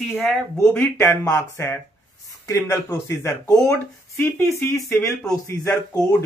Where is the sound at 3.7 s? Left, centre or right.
Left.